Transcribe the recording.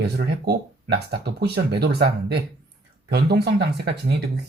매수를 했고 나스닥도 포지션 매도를 쌓았는데 변동성 장세가 진행이 되고 있기